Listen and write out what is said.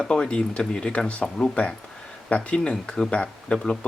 Apple ID มันจะมีด้วยกัน 2 รูปแบบ แบบที่ 1 คือแบบ Developer